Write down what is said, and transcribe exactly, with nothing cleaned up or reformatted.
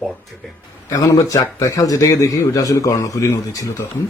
পর থেকে। এখন আমরা চাক্তাই খাল যেটাকে দেখি, ওইটা আসলে কর্ণফুলী নদী ছিল তখন।